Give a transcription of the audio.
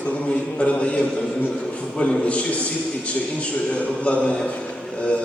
Коли ми передаємо там футбольні м'ячі, сітки чи інше обладнання.